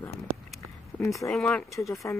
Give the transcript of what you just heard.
them, since they want to defend.